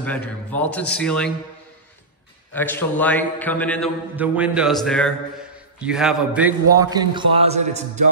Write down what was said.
Bedroom, vaulted ceiling, extra light coming in the windows there. You have a big walk-in closet. It's